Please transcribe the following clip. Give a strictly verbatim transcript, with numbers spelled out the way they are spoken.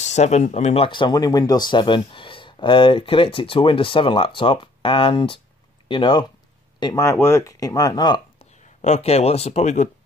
seven. I mean, like I said, I'm running Windows seven. Uh, connect it to a Windows seven laptop, and, you know, it might work, it might not. Okay, well, that's a probably good.